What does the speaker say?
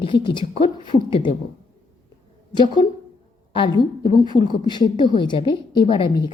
এটিকে কিছুক্ষণ ফুটতে দেব। যখন আলু এবং ফুলকপি সেদ্ধ হয়ে যাবে, এবার আমি